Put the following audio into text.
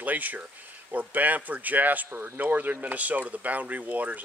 Glacier, or Banff or Jasper, or northern Minnesota, the Boundary Waters.